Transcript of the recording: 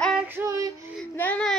Actually, then I.